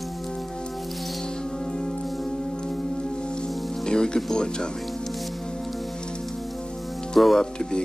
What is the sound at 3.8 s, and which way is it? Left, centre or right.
Music, left.